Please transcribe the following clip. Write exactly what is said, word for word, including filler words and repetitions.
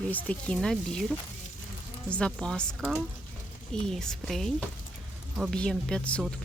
Ось такий набір, запаска і спрей. Об'єм п'ятсот.